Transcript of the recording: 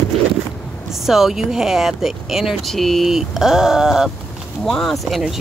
So you have the energy of Wands energy.